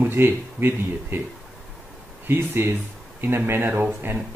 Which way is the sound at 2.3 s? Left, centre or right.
Right.